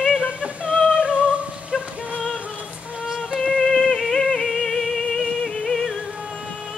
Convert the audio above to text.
Più chiaro sfavilla.